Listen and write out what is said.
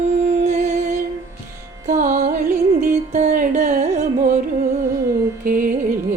Kalindi തടമൊരു Keli.